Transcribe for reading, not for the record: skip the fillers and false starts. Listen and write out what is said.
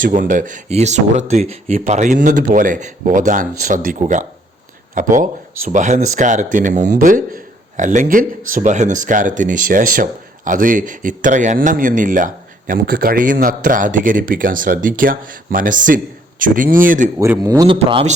കൊണ്ട് ഈ സൂറത്ത് ഈ പറയുന്നത് പോലെ ഓതാൻ ശ്രദ്ധിക്കുക. അപ്പോൾ സുബഹ നിസ്കാരത്തിന് മുമ്പ് അല്ലെങ്കിൽ സുബഹ നിസ്കാരത്തിന് ശേഷം, അത് ഇത്ര എണ്ണം എന്നില്ല, നമുക്ക് കഴിയുന്നത്ര അധികരിപ്പിക്കാൻ ശ്രദ്ധിക്കുക. മനസ്സിൽ ചുരുങ്ങിയത് ഒരു 3 പ്രാവശ്യം.